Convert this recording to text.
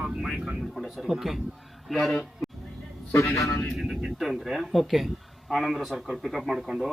Mic on ಮಾಡ್ಕೊಂಡೆ sir. ಯಾರು sir, ಈಗ ನಾನು ಇಲ್ಲಿಂದ ಬಿಟ್ಟು ಅಂದ್ರೆ ಆನಂದ್ರ ಸರ್ಕಲ್ ಪಿಕಪ್ ಮಾಡ್ಕೊಂಡು.